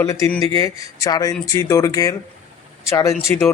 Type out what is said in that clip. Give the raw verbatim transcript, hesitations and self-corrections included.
তিন দিকে চার ইঞ্চি দৈর্ঘ্যের চার ইঞ্চি।